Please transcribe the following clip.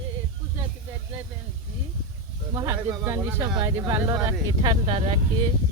পূজা দিবার যাবেন, মহাদেব জানি সবাই ভালো রাখে, ঠান্ডা রাখে।